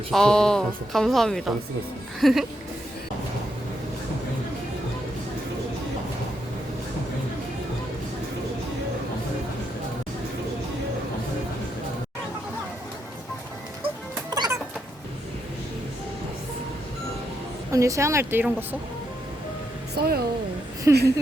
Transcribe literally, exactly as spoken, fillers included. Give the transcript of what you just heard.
아, 감사합니다. 쓰고 있습니다. 언니 세안할 때 이런 거 써? 써요.